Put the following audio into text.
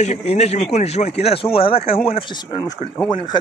ينجم يكون ال joint culasse هو هذاك هو نفس المشكل هو اللي.